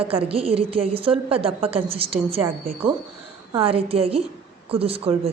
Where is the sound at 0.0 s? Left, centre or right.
Right.